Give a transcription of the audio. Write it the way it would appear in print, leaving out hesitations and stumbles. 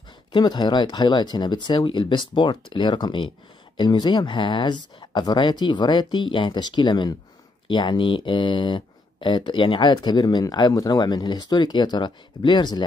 كلمة highlight، highlight هنا بتساوي ال best part اللي هي رقم A. ال museum has a variety، variety يعني تشكيلة من، يعني عدد كبير من، عدد متنوع من ال historic إيه يا ترى؟ players.